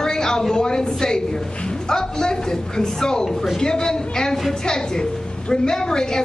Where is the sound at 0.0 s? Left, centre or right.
Centre.